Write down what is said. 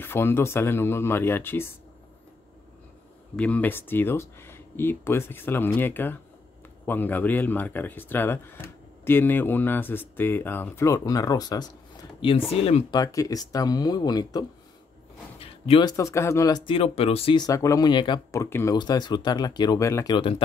Fondo salen unos mariachis bien vestidos. Y pues aquí está la muñeca Juan Gabriel, marca registrada. Tiene unas rosas. Y en sí el empaque está muy bonito. Yo estas cajas no las tiro, pero sí saco la muñeca porque me gusta disfrutarla, quiero verla, quiero tentarla.